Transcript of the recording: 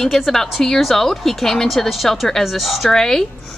Ink is about 2 years old. He came into the shelter as a stray.